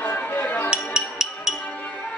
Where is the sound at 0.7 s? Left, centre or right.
Centre.